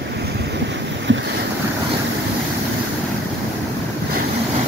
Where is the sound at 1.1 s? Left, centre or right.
Right.